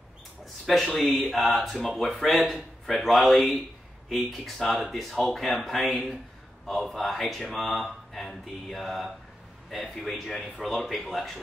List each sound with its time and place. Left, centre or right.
0.9 s speech: centre